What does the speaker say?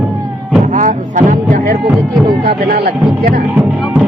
ᱥᱟᱱᱟᱢ ᱡᱟᱦᱮᱨ ᱠᱚᱜᱮ ᱠᱤ ᱱᱚᱝᱠᱟ ᱵᱮᱱᱟᱣ ᱞᱟᱹᱠᱛᱤᱜ ᱠᱟᱱᱟ?